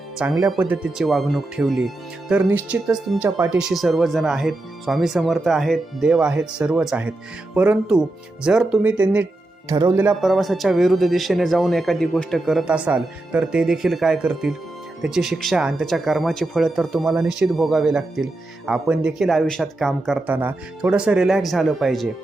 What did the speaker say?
चांगल्या पद्धतीची वागणूक ठेवली तर निश्चितच तुमच्या पाठीशी सर्वजण आहेत, स्वामी समर्थ आहेत, देव आहेत, सर्वच आहेत. परंतु जर तुम्ही त्यांनी ठरवलेल्या प्रवासाच्या विरुद्ध दिशेने जाऊन एखादी गोष्ट करत असाल तर ते देखील काय करतील, त्याची शिक्षा आणि त्याच्या कर्माची फळं तर तुम्हाला निश्चित भोगावे लागतील. आपण देखील आयुष्यात काम करताना थोडंसं रिलॅक्स झालं पाहिजे.